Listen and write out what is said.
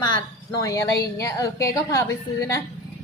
มาร์ทหน่อยอะไรอย่างเงี้ยเออแกก็พาไปซื้อนะ